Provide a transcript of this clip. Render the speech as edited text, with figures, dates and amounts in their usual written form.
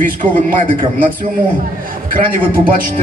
Військовим медикам. На цьому екрані ви побачите.